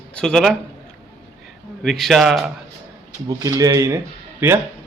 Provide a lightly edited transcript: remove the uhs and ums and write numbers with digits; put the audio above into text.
So चला, रिक्षा book केली आहे हिने प्रिया.